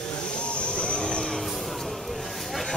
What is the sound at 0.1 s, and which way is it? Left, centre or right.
Vehicle, left.